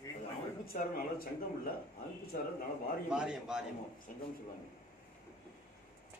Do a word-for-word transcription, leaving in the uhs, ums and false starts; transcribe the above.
அது அமைப்புச்சாரா நல சங்கம் இல்லை, அமைப்புச்சாரா நல வாரியம். வாரியம், வாரியம். ஆமா, சங்கம் சொல்லுவாங்க.